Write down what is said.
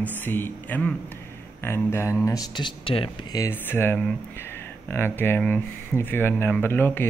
CM. And the next step is okay, if your numberlock